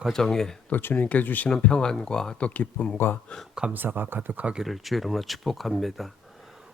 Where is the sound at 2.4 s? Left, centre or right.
Left.